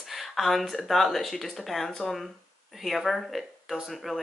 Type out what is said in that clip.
And that literally just depends on whoever. It doesn't really.